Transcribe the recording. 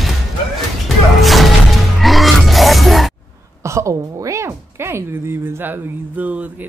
Oh, wow, guys,